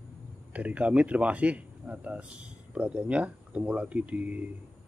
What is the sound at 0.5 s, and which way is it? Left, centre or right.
Speech, centre.